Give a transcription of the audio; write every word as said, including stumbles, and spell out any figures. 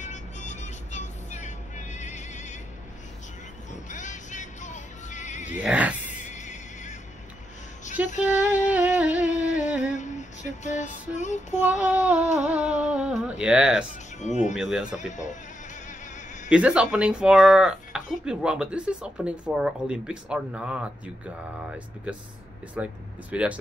Yes. Je t'aime, je t'aime quoi. Yes. Ooh, millions of people. Is this opening for? I could be wrong, but this is opening for Olympics or not, you guys? Because it's like this video actually.